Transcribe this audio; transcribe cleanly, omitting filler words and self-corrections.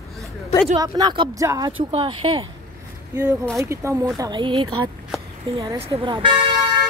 पे जो अपना कब्जा आ चुका है। ये देखो भाई कितना मोटा भाई, एक हाथ नहीं आ रहा इसके बराबर।